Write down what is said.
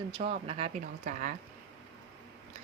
นชอบนะคะ พี่น้องจ๋า